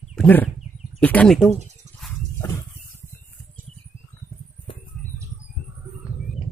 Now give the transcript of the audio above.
Bener, ikan itu. Aduh.